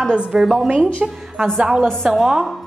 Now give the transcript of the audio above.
Verbalmente, as aulas são, ó,